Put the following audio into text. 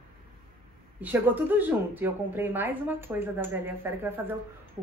E chegou tudo junto. E eu comprei mais uma coisa da Bela e a Fera que vai fazer o